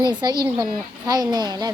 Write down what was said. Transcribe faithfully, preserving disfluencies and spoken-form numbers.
นี่สาวอินเพิ่นไข้แน่แล้ว。